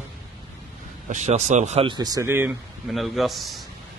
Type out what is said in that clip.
الشاصي الخلفي سليم من القص.